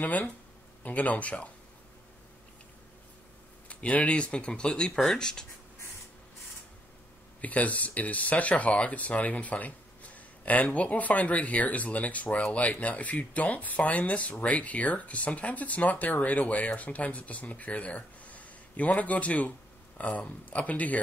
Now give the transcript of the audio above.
Cinnamon and GNOME Shell. Unity has been completely purged because it is such a hog, it's not even funny. And what we'll find right here is Linux Royale Lite. Now, if you don't find this right here, because sometimes it's not there right away, or sometimes it doesn't appear there, you want to go to up into here.